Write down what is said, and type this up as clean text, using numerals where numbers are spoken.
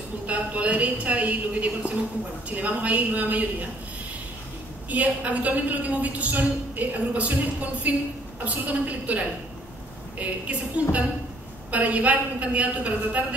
Junta toda la derecha y lo que hoy día conocemos como, bueno, Chile Vamos ahí, Nueva Mayoría. Y habitualmente lo que hemos visto son agrupaciones con fin absolutamente electoral, que se juntan para llevar un candidato, para tratar de